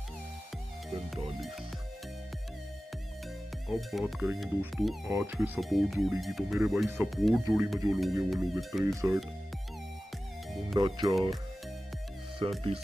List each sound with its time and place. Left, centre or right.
3.6 s speech: centre
10.8 s speech: centre
12.4 s speech: centre